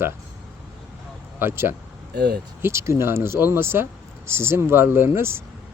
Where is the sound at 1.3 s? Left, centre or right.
Right.